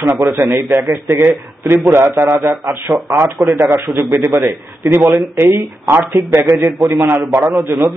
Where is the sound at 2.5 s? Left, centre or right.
Right.